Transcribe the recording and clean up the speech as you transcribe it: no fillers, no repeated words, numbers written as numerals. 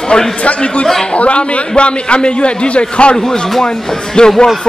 Are you technically? Well, I mean, you had DJ Carter, who has won the award for.